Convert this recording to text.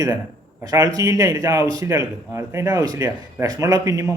ചെയ്തേനെ. പക്ഷെ ആൾ ചെയ്യില്ല, അതിന്റെ ആവശ്യമില്ല ആൾക്ക് അതിന്റെ ആവശ്യമില്ല. വിഷമമുള്ള പിന്നെയും.